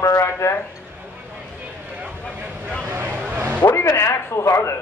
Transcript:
Right there. What even axles are those?